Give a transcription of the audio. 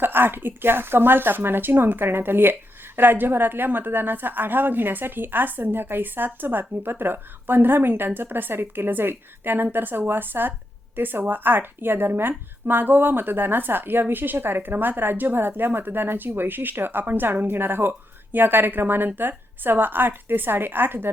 8 इतक्या कमाल तापमानाची नोंद करण्यात आली आहे. राज्यभरातल्या मतदानाचा आढावा घेण्यासाठी आज संध्याकाळी 7चं बातमीपत्र 15 मिनिटांचं प्रसारित केलं जाईल. त्यानंतर 7:15 ते 8:15 या दरम्यान मागोवा मतदानाचा या विशेष कार्यक्रमात राज्यभरातल्या मतदानाची वैशिष्ट्य आपण जाणून घेणार आहोत. या कार्यक्रमानंतर 8:15 ते 8:30.